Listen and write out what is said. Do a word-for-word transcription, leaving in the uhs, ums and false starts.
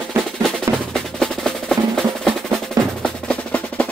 (no speech)